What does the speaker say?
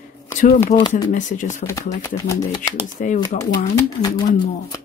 Two important messages for the collective Monday, Tuesday. We've got one and one more.